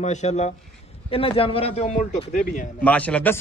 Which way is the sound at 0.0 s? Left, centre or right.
Left.